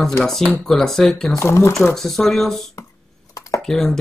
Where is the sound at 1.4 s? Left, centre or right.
Left.